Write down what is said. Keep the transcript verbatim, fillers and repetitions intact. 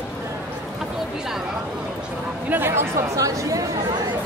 I thought it'd be like, you know, like on some side.